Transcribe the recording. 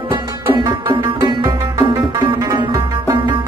(no speech)